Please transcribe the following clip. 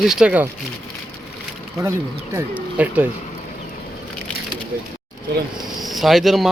30 টাকা। কটা দিব? একটাই। একটাই। সাইদের।